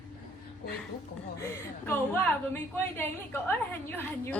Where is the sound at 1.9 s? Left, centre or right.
Centre.